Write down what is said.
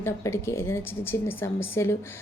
ఉన్నప్పటికీ ఏదైనా చిన్న చిన్న సమస్యలు.